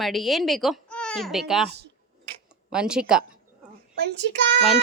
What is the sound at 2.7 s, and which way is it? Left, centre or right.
Speech, centre.